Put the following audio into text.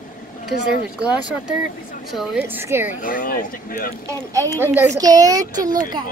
Because there's a glass right there, so it's scary. Oh, yeah. And Aiden's scared to look at.